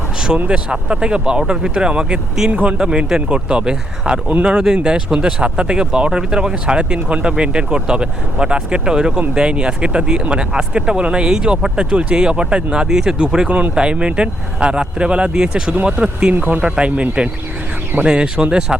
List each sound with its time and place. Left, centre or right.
0.3 s speech: right
2.5 s speech: right
2.7 s speech: centre